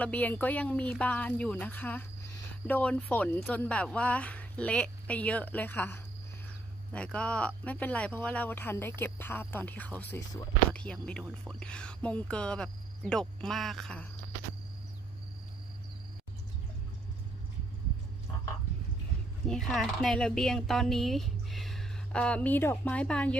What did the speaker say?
ระเบียงก็ยังมีบานอยู่นะคะ โดนฝนจนแบบว่าเละไปเยอะเลยค่ะ แต่ก็ไม่เป็นไรเพราะว่าเราทันได้เก็บภาพตอนที่เขาสวยๆตอนที่ยังไม่โดนฝน มงเกอแบบดกมากค่ะ นี่ค่ะ ในระเบียงตอนนี้ มีดอกไม้บานเย